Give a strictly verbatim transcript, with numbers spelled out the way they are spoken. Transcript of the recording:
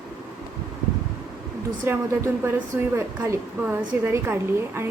दुसऱ्या मोत्यातून परत सुई वर खाली शेजारी काढली आहे आणि.